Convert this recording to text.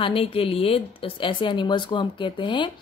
खाने के लिए, ऐसे एनिमल्स को हम कहते हैं।